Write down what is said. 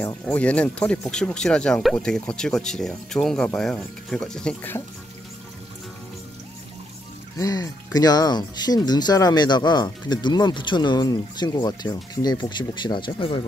얘는 털이 복실복실하지 않고 되게 거칠거칠해요. 좋은가 봐요. 이렇게 긁어주니까. 그냥 흰 눈사람에다가 근데 눈만 붙여놓은 친구 같아요. 굉장히 복실복실하죠? 아이고.